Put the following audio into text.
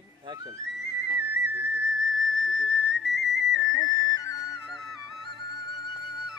Action.